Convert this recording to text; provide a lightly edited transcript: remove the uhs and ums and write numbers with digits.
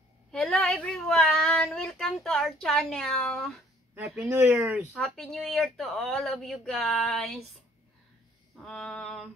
Hello everyone! Welcome to our channel. Happy New Year's! Happy New Year to all of you guys.